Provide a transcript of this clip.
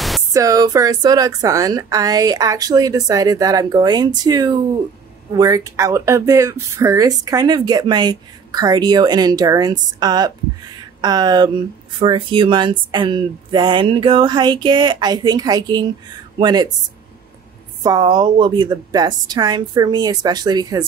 So for Seoraksan, I actually decided that I'm going to work out a bit first, kind of get my cardio and endurance up for a few months and then go hike it. I think hiking when it's fall will be the best time for me, especially because